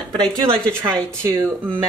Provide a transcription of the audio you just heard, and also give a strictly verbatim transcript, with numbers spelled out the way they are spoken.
But I do like to try to